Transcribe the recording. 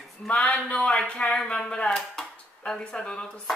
Man, no, I can't remember that. At least I don't know to.